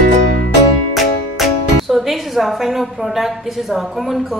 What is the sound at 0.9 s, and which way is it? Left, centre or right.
A woman's voice, centre.